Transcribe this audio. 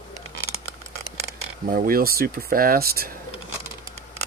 My wheel's super fast.